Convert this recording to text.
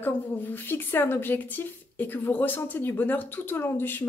Quand vous vous fixez un objectif et que vous ressentez du bonheur tout au long du chemin,